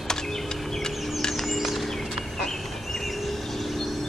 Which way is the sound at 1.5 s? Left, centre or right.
Centre.